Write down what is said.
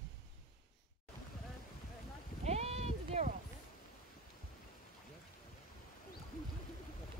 And they're off.